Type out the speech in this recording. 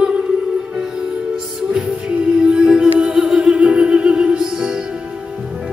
So fearless.